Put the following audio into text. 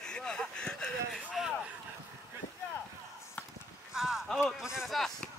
Out.